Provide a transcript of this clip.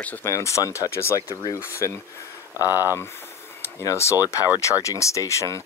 With my own fun touches like the roof and you know, the solar powered charging station.